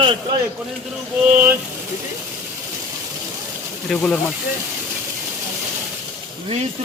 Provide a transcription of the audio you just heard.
18, 19 रुपये. किती? रेग्युलर माल. 20.